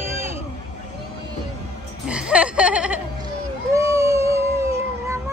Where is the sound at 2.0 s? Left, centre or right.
Centre.